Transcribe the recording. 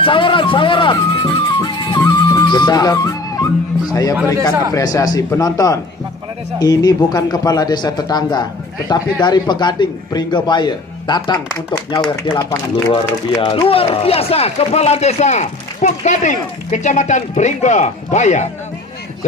Saweran, saweran. Siap. Saya berikan apresiasi penonton. Ini bukan kepala desa tetangga, tetapi dari Pegading, Pringgabaya, datang untuk nyawer di lapangan. Luar biasa. Luar biasa, kepala desa Pegading, Kecamatan Pringgabaya.